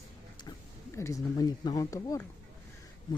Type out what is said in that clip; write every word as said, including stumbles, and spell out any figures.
Різноманітного товару.